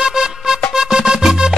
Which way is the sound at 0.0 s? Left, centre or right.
Centre.